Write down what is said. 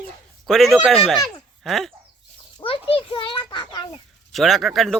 કોની દુકાને લાય? હે? ચોરા કાકાની.